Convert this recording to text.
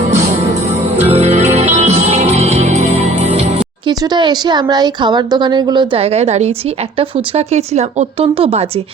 কিছুটা এসে আমরা এই খাবার দোকানেরগুলোর জায়গায় দাঁড়িয়েছি। একটা ফুচকা খেয়েছিলাম, অত্যন্ত বাজে।